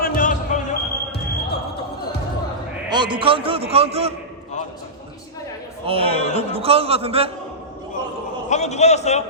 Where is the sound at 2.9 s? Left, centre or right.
Centre.